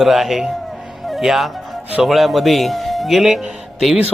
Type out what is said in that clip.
आहे. या सोहळ्यामध्ये गेले 23.